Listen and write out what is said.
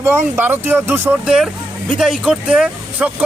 এবং ভারতীয় দূষরদের বিদায়ী করতে সক্ষম।